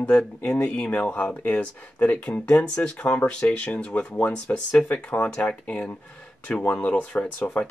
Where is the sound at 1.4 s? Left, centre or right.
Left.